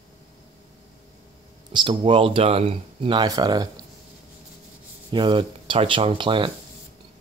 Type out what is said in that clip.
Just a well done knife out of, you know, the Taichung plant.